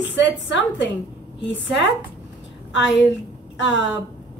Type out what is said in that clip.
Said something. He said, I'll